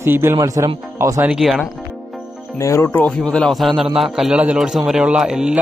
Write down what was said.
CBL മത്സരം അവസാനിക്കുകയാണ്. Nehru trophy മുതൽ അവസാനം നടന്ന കല്ലട ജലോത്സവം വരെയുള്ള എല്ലാ